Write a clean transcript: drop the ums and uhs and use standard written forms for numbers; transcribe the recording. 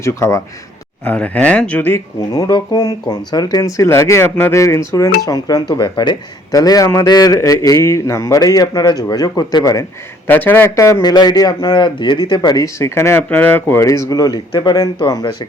কিছু খাওয়া। আর হ্যাঁ, যদি কোনো রকম কনসালটেন্সি লাগে আপনাদের ইন্স্যুরেন্স সংক্রান্ত ব্যাপারে, তাহলে আমাদের এই নাম্বারেই আপনারা যোগাযোগ করতে পারেন। তাছাড়া একটা মেল আইডি আপনারা দিয়ে দিতে পারি, সেখানে আপনারা কোয়ারিজগুলো লিখতে পারেন, তো আমরা।